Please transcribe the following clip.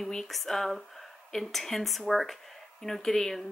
Weeks of intense work, you know, getting